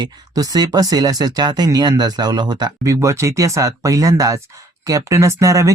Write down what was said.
तो सेफ असेल असा चाहत्यांनी अंदाज लावला होता. बिग बॉसच्या इतिहासात पहिल्यांदाच कॅप्टन असणारा व्यक्ती.